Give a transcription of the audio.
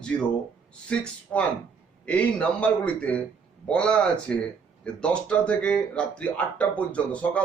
061। এই নাম্বারগুলিতে বলা আছে যে 10টা থেকে রাত্রি 8টা পর্যন্ত, সকাল।